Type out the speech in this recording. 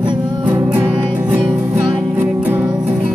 Limo rides to cottage rituals.